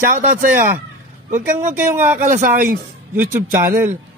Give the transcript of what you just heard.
Shoutout sa'yo ah. Huwag kayong akala sa aking YouTube channel.